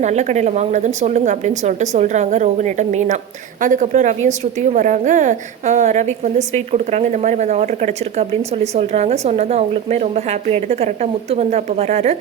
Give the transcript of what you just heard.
நல்ல கடையில் வாங்கினதுன்னு சொல்லுங்க அப்படின்னு சொல்லிட்டு சொல்கிறாங்க ரோகிணிட்ட மீனா. அதுக்கப்புறம் ரவியும் ஸ்ருதியும் வராங்க. ரவிக்கு வந்து ஸ்வீட் கொடுக்குறாங்க. இந்த மாதிரி வந்து ஆர்டர் கிடச்சிருக்கு அப்படின்னு சொல்லி சொல்கிறாங்க. சொன்னதும் அவங்களுக்குமே ரொம்ப ஹாப்பி ஆகிடுது. கரெக்டாக முத்து வந்து அப்போ வராரு.